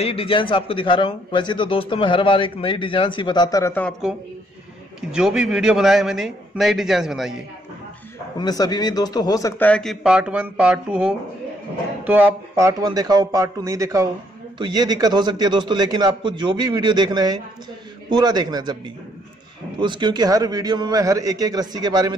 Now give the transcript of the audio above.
नई डिजाइन आपको दिखा रहा हूँ। वैसे तो दोस्तों मैं हर बार एक नई डिजाइन ही बताता रहता हूँ आपको कि जो भी वीडियो बनाए मैंने नई डिजाइन बनाई है, उनमें सभी में दोस्तों हो सकता है कि पार्ट 1 पार्ट 2 हो तो आप पार्ट 1 देखा हो, पार्ट 2 नहीं देखा हो, तो ये दिक्कत हो सकती है दोस्तों। लेकिन आपको जो भी वीडियो देखना है पूरा देखना है जब भी, तो उस क्योंकि हर वीडियो में मैं हर एक एक रस्सी के बारे में।